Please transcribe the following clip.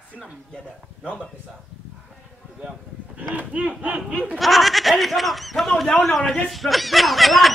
Sina mjadala. Naomba pesa yangu. Ndugu yangu. Yaani kama hujaona wanajeshi tunapigana hadharani.